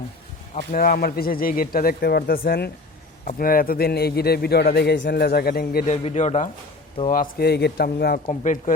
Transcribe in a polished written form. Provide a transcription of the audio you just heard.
আপনারা আমার পিছে যে গেটটা দেখতে পারতেছেন, আপনারা এতদিন এই গেটের ভিডিওটা দেখেছেন, লেজার কাটিং গেটের ভিডিওটা। তো আজকে এই গেটটা আমরা কমপ্লিট করে।